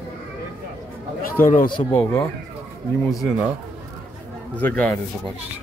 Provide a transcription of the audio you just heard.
Czteroosobowa limuzyna. Zegary, zobaczcie.